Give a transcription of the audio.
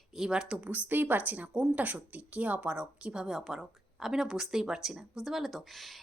এইবার তো বুঝতেই পারছি না কোনটা সত্যি, কে অপারগ, কীভাবে অপারগ, আমি না বুঝতেই পারছি না, বুঝতে পারলে তো?